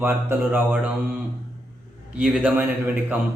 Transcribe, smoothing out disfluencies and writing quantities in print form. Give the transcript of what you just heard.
వార్తలు రావడం, ఈ విధమైనటువంటి.